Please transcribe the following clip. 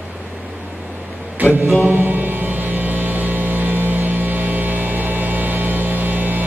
Maintenant.